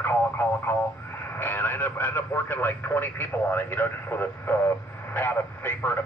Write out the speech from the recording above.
Call, call, call. And I ended up working like 20 people on it, you know, just with a pad of paper and a